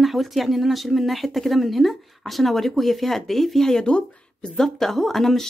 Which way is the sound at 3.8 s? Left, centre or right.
Left.